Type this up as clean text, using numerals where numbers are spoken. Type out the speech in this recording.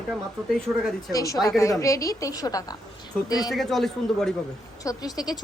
এটা মাত্র 2300 টাকা দিচ্ছে এখন, পাইকারি 2300 টাকা দামে। রেডি 2300 টাকা। 36 থেকে 44 পর্যন্ত বডি পাবে। 36 থেকে।